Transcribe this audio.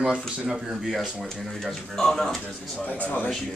Much for sitting up here and BSing with me. I know you guys are very, very busy, so I appreciate